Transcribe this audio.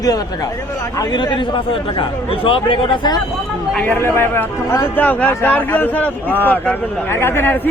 2000 টাকা, আলবিনোতে নিয়েছে 5000 টাকা। এই সব রেকর্ড আছে। আমি আর ভাই ভাই। আচ্ছা যাও, গার্জিয়ান ছাড়া তো কিছু করতে পারবেন না। আর গার্জিয়ান।